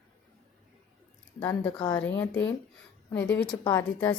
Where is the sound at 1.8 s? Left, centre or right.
Left.